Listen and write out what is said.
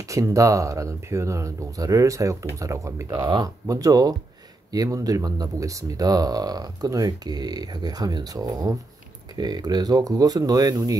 시킨다 라는 표현을 하는 동사를 사역동사라고 합니다. 먼저 예문들 만나보겠습니다. 끊어읽기 하면서. 오케이. 그래서 그것은 너의 눈이.